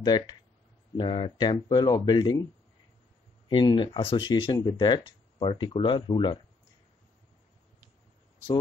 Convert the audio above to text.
That temple or building in association with that particular ruler. So